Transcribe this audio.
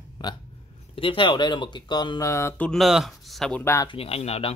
Vâng. Thì tiếp theo ở đây là một cái con tuner size 43 cho những anh nào đang.